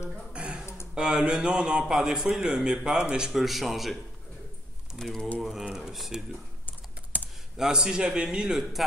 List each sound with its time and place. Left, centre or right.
0.3 s a sound: centre
0.9 s a man's voice: centre
6.6 s typing: left
7.5 s a man's voice: centre